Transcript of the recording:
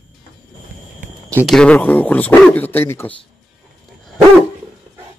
¿Quién quiere ver juego con los juegos pirotécnicos?